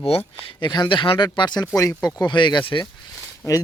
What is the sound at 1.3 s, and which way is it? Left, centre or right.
Speech, left.